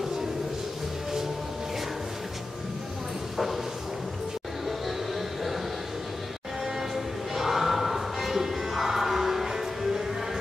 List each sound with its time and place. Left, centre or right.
7.3 s music: centre